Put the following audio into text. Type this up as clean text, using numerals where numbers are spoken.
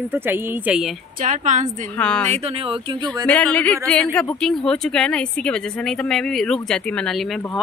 तो चाहिए ही चाहिए। 4-5 दिन। हाँ। नहीं तो नहीं हो, क्योंकि मेरा ऑलरेडी ट्रेन का बुकिंग हो चुका है ना, इसी की वजह से, नहीं तो मैं भी रुक जाती मनाली में। बहुत।